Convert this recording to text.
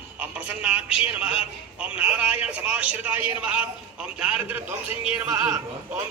ఓం ప్రసన్నాక్షే నమః. ఓం నారాయణ సమాశ్రితాయ నమః. ఓం దారిద్ర్యధ్వంసిన్యే నమః. ఓం.